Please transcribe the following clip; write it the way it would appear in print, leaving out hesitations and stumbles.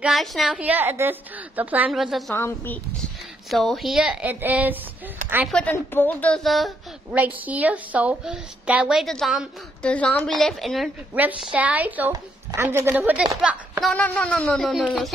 Guys, now here it is the plan for the zombies. So here it is. I put a bulldozer right here, so that way the zombie live in the left side. So I'm just gonna put this block. No, no, no, no, no, no, no, no.